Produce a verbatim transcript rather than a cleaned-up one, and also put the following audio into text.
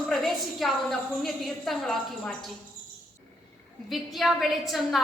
പ്രവേശിക്കാവുന്ന പുണ്യതീർത്ഥങ്ങളാക്കി മാറ്റി. വിദ്യാവെളിച്ചം.